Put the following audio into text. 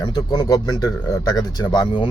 আমি তো কোনো গভর্নমেন্টের টাকা দিচ্ছি না বা আমি অন্য।